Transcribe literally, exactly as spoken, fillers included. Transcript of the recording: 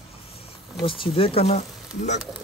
بس چې دی که نه لږ.